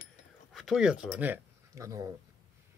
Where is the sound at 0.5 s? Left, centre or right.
Centre.